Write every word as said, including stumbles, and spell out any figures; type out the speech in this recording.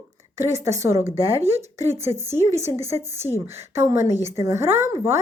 триста сорок дев'ять тридцять сім вісімдесят сім. Та у мене є Телеграм,